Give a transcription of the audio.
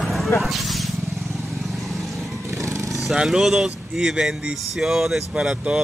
Saludos y bendiciones para todos.